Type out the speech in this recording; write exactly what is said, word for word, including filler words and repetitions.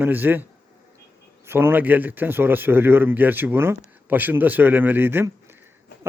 Sonuna geldikten sonra söylüyorum gerçi bunu. Başında söylemeliydim.